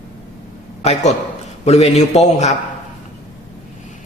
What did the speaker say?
ไปกดบริเวณนิ้วโป้งครับ